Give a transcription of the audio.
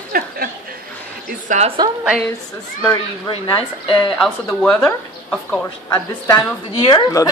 It's awesome. It's very, very nice. Also the weather, of course, at this time of the year.